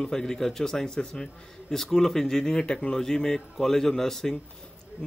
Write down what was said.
Of agriculture sciences में, school of engineering and technology में, college of nursing.